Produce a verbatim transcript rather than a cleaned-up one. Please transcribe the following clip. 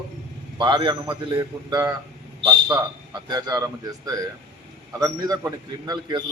భార్య అనుమతి లేకుండా భర్త అత్యాచారం చేస్తే అతని మీద కొన్ని క్రిమినల్ కేసులు.